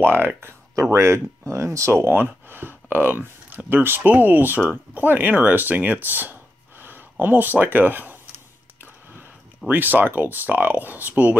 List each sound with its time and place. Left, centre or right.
0.0 s speech: right
0.9 s speech: right
8.8 s a sound: right
9.7 s speech: right